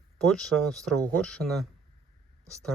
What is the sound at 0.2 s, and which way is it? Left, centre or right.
Speech, centre.